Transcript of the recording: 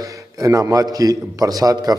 इनामात की बरसात का।